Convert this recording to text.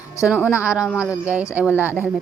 So nung unang araw mga lod guys ay wala dahil may